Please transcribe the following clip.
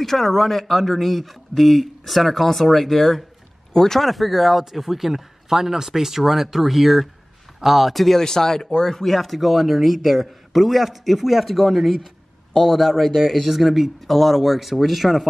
We're trying to run it underneath the center console right there. We're trying to figure out if we can find enough space to run it through here to the other side, or if we have to go underneath there. But if we have to go underneath all of that right there, it's just going to be a lot of work. So we're just trying to find